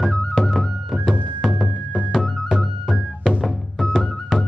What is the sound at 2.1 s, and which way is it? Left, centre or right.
Music, centre.